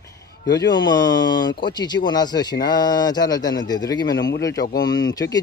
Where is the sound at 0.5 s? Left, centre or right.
Centre.